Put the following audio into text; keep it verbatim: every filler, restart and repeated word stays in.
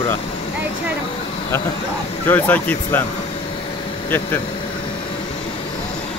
Bura. Əkərəm. Göyçay Kidsland. Getdin.